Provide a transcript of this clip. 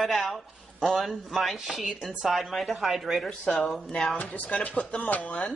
Out on my sheet inside my dehydrator, so now I'm just going to put them on.